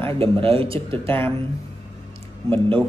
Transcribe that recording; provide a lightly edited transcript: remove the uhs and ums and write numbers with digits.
អាចតម្រូវចិត្តទៅតាមមនុស្ស។